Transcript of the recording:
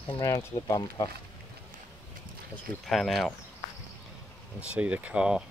Come round to the bumper as we pan out and see the car.